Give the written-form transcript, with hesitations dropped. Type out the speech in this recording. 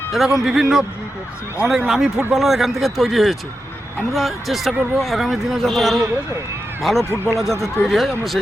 এরকম বিভিন্ন অনেক নামী ফুটবলার এখান থেকে তৈরি হয়েছে। আমরা চেষ্টা করব আগামী দিনে যাতে আরও ভালো ফুটবলার যাতে তৈরি হয়, আমরা সেই।